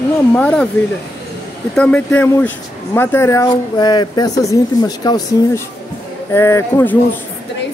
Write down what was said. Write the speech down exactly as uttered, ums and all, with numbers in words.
Uma maravilha. E também temos material, é, peças íntimas, calcinhas, é, conjuntos.